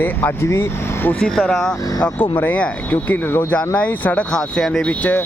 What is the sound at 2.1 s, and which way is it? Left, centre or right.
Speech, left.